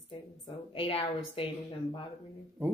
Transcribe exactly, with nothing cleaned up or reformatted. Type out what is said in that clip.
Standing. So eight hours standing doesn't bother me.